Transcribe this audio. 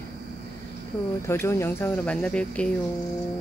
또 더 좋은 영상으로 만나 뵐게요.